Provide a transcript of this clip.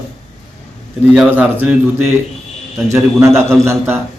त्यांनी ज्यावेळेस अडचणीत होते, त्यांच्यावर गुन्हा दाखल झाला होता.